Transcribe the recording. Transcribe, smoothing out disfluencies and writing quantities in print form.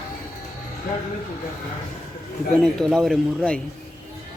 ही पण एक तोलावर आहे, मुर्रा आहे.